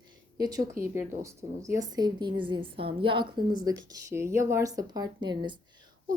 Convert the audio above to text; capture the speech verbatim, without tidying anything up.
Ya çok iyi bir dostunuz, ya sevdiğiniz insan, ya aklınızdaki kişi, ya varsa partneriniz. O